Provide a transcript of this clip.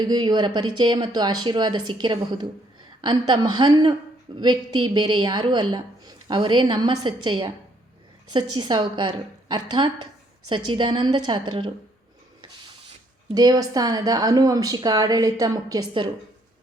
ಇವರ ಪರಿಚಯ ಮತ್ತು ಆಶೀರ್ವಾದ ಸಿಕ್ಕಿರಬಹುದು. ಅಂಥ ಮಹಾನ್ ವ್ಯಕ್ತಿ ಬೇರೆ ಯಾರೂ ಅಲ್ಲ, ಅವರೇ ನಮ್ಮ ಸಚ್ಚಯ್ಯ, ಸಚ್ಚಿ ಸಾಹುಕಾರರು, ಅರ್ಥಾತ್ ಸಚ್ಚಿದಾನಂದ ಛಾತ್ರರು. ದೇವಸ್ಥಾನದ ಆನುವಂಶಿಕ ಆಡಳಿತ ಮುಖ್ಯಸ್ಥರು.